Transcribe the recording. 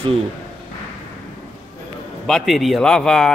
Bateria lavada.